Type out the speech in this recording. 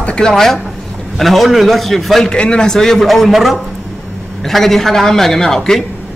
كده معايا، أنا هقول له دلوقتي ال file كأن أنا هسيفه لأول مرة. الحاجة دي حاجة عامة يا جماعة، okay.